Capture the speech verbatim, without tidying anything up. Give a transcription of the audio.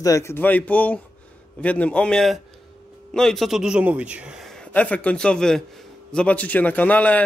S D dwa i pół w jednym ohmie. No i co tu dużo mówić. Efekt końcowy zobaczycie na kanale.